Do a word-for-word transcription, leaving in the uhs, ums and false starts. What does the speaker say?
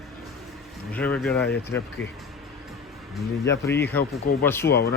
Вже вибирає тряпки. Я приїхав по ковбасу, а вона.